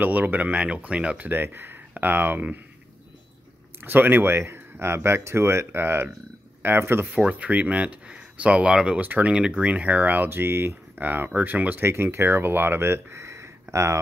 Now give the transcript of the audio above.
A little bit of manual cleanup today. So anyway, back to it. After the fourth treatment, saw a lot of it was turning into green hair algae. Urchin was taking care of a lot of it.